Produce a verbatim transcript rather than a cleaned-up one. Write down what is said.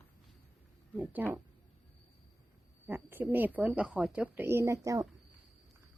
เนี่ยเจ้า และคลิปนี้เฟิร์นก็ขอจบตัวอีนะเจ้า